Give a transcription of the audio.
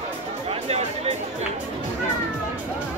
Ben de acele ettiriyorum.